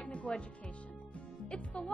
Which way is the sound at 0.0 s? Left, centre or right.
Left.